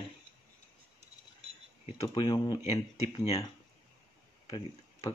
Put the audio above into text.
Ito po yung end tip niya. Pag